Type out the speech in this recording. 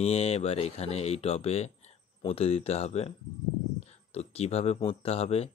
নিয়ে এবার এখানে এই টবে পুঁতে দিতে হবে। তো কিভাবে পুঁততে হবে?